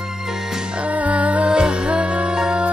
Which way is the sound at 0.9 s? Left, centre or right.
Right.